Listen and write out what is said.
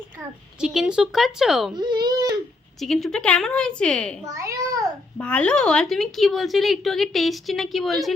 Chicken soup খাচ্ছ? Chicken স্যুপটা কেমন হয়েছে? ভালো। আর তুমি কি বলছিলে একটু আগে, টেস্টি না কি বলছিলে?